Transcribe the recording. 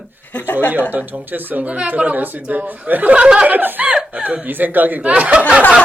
또 저희의 어떤 정체성을 궁금해할 거라고 드러낼 수 있는데 하시죠. 아, 그건 네 생각이고.